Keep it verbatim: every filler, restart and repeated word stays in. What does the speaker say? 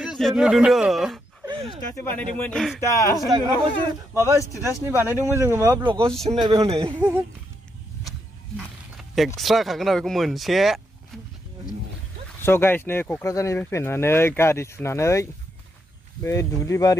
Hit नुदों the. इन्स्टासो बानायदोंमोन, Insta. इन्स्टाग्रामावसो माबा स्टेटासनि बानायदोंमोन जोङो, माबा ब्लगावसो सोंनायबाय हनै। एक्सट्रा खागोन बेखौ मोनसे। स' गाइस, नै क'क्राझारनिफ्राय फैनानै गारि सुनानै बे दुब्लिबारि।